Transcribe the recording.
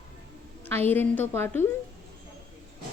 ఐరన్తో పాటు.